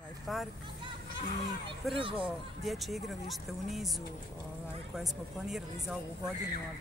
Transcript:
Park i prvo dječje igralište u nizu koje smo planirali za ovu godinu.